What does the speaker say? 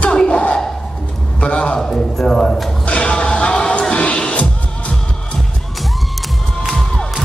To je? Praha, ty vole.